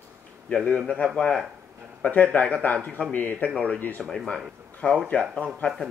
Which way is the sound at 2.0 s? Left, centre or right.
Left.